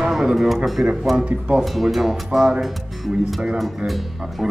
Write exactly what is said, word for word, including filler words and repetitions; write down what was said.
Dobbiamo capire quanti post vogliamo fare su Instagram e.